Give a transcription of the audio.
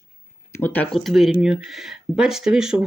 Отак от вирівнюю. Бачите, вийшов.